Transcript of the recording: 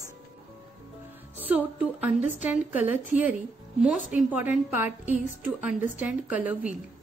So to understand color theory, most important part is to understand color wheel.